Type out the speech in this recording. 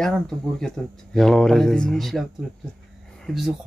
Yarimta burga turibdi. Yig'laverasiz. Холодильник ishlab turibdi. Bizni.